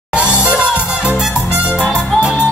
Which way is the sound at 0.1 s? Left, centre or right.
Centre.